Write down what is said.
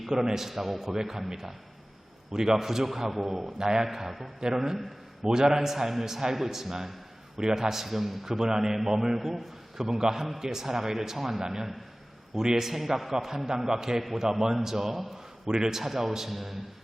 이끌어내셨다고 고백합니다. 우리가 부족하고 나약하고 때로는 모자란 삶을 살고 있지만 우리가 다시금 그분 안에 머물고 그분과 함께 살아가기를 청한다면 우리의 생각과 판단과 계획보다 먼저 우리를 찾아오시는